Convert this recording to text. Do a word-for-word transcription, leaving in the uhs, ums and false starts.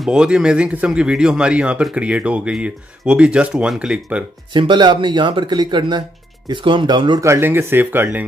बहुत ही अमेजिंग किस्म की वीडियो हमारी यहाँ पर क्रिएट हो गई है, वो भी just one click पर। सिंपल है, आपने यहाँ पर क्लिक करना है, इसको हम डाउनलोड कर लेंगे, सेव कर लेंगे।